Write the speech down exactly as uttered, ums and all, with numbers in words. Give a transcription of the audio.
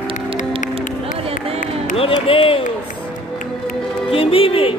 Glória a Deus. Glória a Deus. Quem vive?